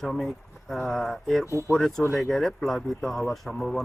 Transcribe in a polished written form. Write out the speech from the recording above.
এর উপরে চলে গেলে প্লাবিত হওয়ার সম্ভাবনা।